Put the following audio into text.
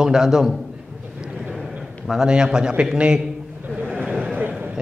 Enggak antum? Makanya yang banyak piknik.